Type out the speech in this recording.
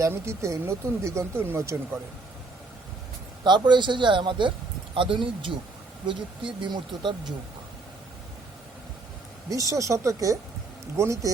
জ্যামিতিতে নতুন দিগন্ত উন্মোচন করে। তারপরে এসে যায় আমাদের আধুনিক যুগ, প্রযুক্তি বিমূর্ততার যুগ। বিশ্ব শতকে গণিতে।